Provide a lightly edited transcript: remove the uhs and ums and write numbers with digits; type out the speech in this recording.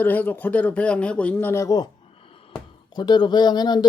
해서 그대로 배양하고 있는 애고 그대로 배양했는데.